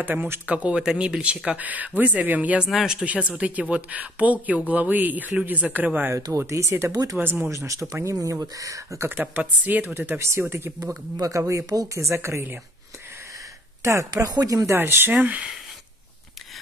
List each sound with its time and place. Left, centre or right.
0.0 s speech: right
2.7 s speech: centre
3.3 s speech: centre
6.1 s speech: right
7.2 s speech: right
7.5 s speech: right
9.1 s speech: right
14.1 s speech: right
14.8 s speech: right